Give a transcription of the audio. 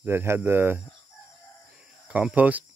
that had the compost.